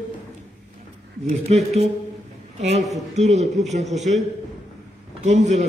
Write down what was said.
Respecto al futuro del Club San José con relación.